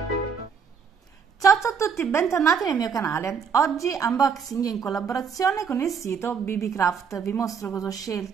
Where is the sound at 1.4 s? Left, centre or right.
Left.